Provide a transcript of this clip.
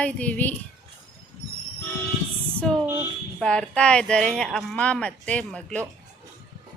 ಇದ್ದೀವಿ. ಸೊ ಬರ್ತಾ ಇದ್ದಾರೆ ಅಮ್ಮ ಮತ್ತು ಮಗಳು.